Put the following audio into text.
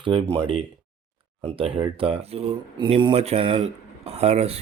Subscribe ಮಾಡಿ ಅಂತ ಹೇಳ್ತಾ, ಇದು ನಿಮ್ಮ ಚಾನಲ್ RS.